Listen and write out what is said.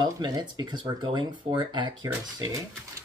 12 minutes because we're going for accuracy.